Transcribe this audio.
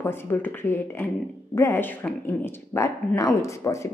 Possible to create an brush from image, but now it's possible.